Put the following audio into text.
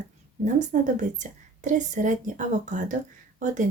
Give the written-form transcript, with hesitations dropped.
Нам знадобиться 3 середні авокадо, 1